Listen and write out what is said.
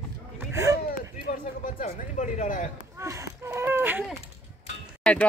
तिमी त 2 वर्षको बच्चा भन्दा नि बढी डरायो।